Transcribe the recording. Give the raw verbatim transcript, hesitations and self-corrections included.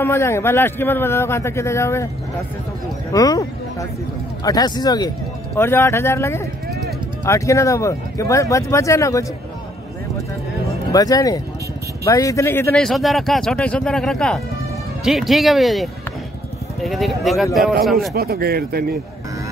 हो जाएंगे भाई। लास्ट कीमत बता दो, कहाँ तक कितने जाओगे? हम्म अट्ठासी सौ की। और जो आठ हजार लगे, आठ की ना दो कि बच बचे ना कुछ बचे नहीं भाई। इतने इतने ही सौदा रखा, छोटा ही सौदा रख रखा। ठीक ठीक है भैया जी, दिखाते हैं और सामने। तो घेरते नहीं।